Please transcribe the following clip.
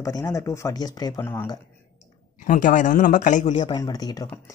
பார்த்திங்கன்னா அந்த 2,4-Dயை ஸ்ப்ரே பண்ணுவாங்க. ஓகேவா? இதை வந்து நம்ம களைக்கொல்லியாக பயன்படுத்திக்கிட்டு இருக்கோம்.